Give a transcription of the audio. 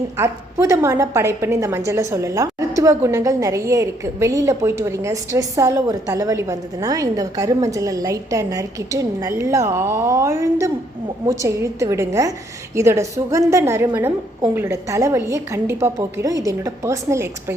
அற்புதமான படைப்புன்னு இந்த மஞ்சளை சொல்லலாம். மருத்துவ குணங்கள் நிறைய இருக்குது. வெளியில் போயிட்டு வரீங்க, ஸ்ட்ரெஸ்ஸால் ஒரு தலைவலி வந்ததுன்னா இந்த கருமஞ்சளை லைட்டாக நறுக்கிட்டு நல்லா ஆழ்ந்து மூச்சை இழுத்து விடுங்க. இதோட சுகந்த நறுமணம் உங்களோட தலைவலியை கண்டிப்பாக போக்கிடும். இது என்னோட பர்சனல் எக்ஸ்பீரியன்ஸ்.